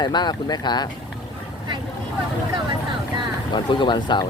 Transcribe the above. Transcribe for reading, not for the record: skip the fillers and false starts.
ไหนบ้างอะคุณแม่ค้า ขายที่วันพุธกับวันเสาร์จ้า วันพุธกับวันเสาร์